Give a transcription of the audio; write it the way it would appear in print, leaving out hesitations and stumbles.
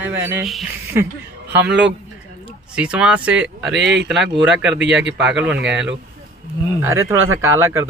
मैंने हम लोग सिसवा से, अरे इतना गोरा कर दिया कि पागल बन गए हैं लोग। अरे थोड़ा सा काला कर दो।